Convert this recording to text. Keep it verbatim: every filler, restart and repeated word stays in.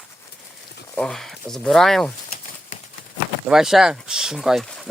О, забираємо. Давай ще шукай.